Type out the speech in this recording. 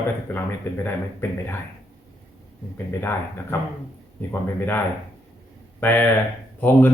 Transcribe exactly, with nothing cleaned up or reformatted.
แปดสิบตารางเมตรเป็นไปได้ไหมเป็นไปได้ เป็นไปได้นะครับ อืม มีความเป็นไปได้ แต่พอเงิน